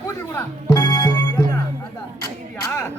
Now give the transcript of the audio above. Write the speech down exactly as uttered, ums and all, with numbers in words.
கூட்டி கூட. இல்லையா?